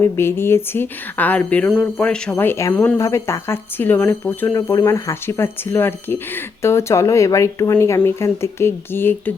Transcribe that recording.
বেরিয়েছি, আর বেরোনোর পরে সবাই এমনভাবে তাকাচ্ছিল, মানে প্রচণ্ড পরিমাণ হাসি পাচ্ছিল আর কি। তো চলো এবার একটুখানি আমি এখান থেকে গিয়ে একটু।